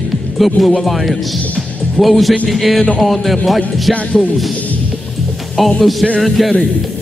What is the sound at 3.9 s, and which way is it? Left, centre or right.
Music, left.